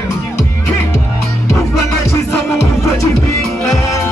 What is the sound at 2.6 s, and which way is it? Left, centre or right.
Music, left.